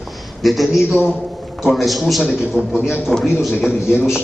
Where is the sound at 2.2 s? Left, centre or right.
Centre.